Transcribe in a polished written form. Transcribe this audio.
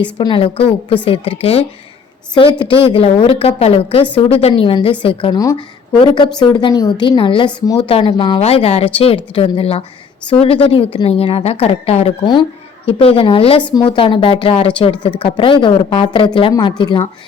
Teaspoon அளவுக்கு உப்பு சேர்த்துருக்கேன். சேர்த்துட்டு இதில் 1 கப் அளவுக்கு சுடு தண்ணி வந்து சேர்க்கணும். 1 கப் சுடு தண்ணி ஊற்றி நல்லா ஸ்மூத்தான மாவாக இதை அரைச்சி எடுத்துகிட்டு வந்துடலாம். சுடு தண்ணி ஊற்றுனீங்கன்னா தான் கரெக்டாக இருக்கும். இப்போ இதை நல்லா ஸ்மூத்தான பேட்டரை அரைச்சி எடுத்ததுக்கப்புறம் இதை ஒரு பாத்திரத்தில் மாற்றிடலாம்.